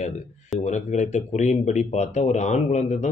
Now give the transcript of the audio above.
உனக்கு கிடைத்த குறியின்படி பார்த்தா ஒரு ஆண் குழந்தை தான்.